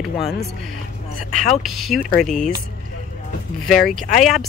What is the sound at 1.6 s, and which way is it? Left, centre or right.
Speech, centre.